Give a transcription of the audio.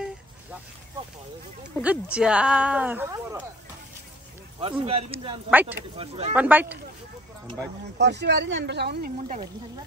Good job. Bite. One bite. फर्सीबारी जानुपर्छ, आउनु नि, मुन्टा भेट्नु।